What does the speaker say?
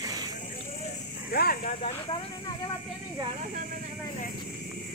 Enggak, dandani karo enak lewat kene enggak rasa menek-menek.